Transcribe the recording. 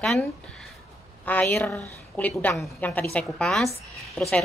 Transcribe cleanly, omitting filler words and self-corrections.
Air kulit udang yang tadi saya kupas, terus saya